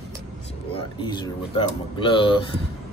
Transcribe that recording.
It's a lot easier without my glove.